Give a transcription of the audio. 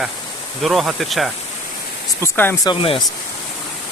Дорога тече. Спускаємося вниз.